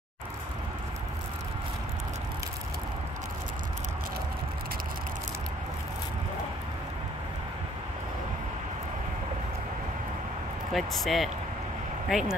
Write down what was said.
Good sit. Right in the